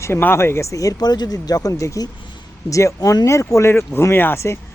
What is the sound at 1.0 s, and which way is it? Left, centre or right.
Speech, left.